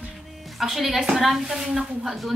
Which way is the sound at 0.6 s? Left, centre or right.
Centre.